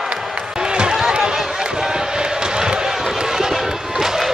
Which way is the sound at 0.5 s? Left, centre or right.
Right.